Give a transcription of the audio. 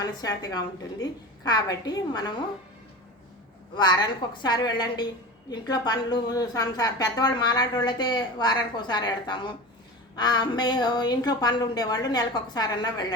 మనశ్శాంతిగా ఉంటుంది. కాబట్టి మనము వారానికి ఒకసారి వెళ్ళండి. ఇంట్లో పనులు పెద్దవాళ్ళు మాలాంటి వాళ్ళు అయితే వారానికి ఒకసారి వెళ్తాము. మేము ఇంట్లో పనులు ఉండేవాళ్ళు నెలకు ఒకసారి అన్నా వెళ్ళండి.